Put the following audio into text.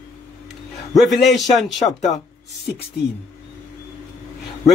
Revelation chapter 16.